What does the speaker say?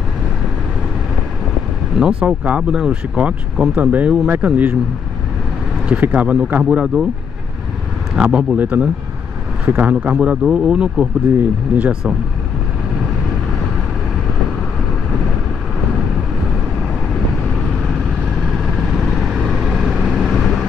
Não só o cabo, né, o chicote, como também o mecanismo que ficava no carburador, a borboleta, né? Ficava no carburador ou no corpo de injeção.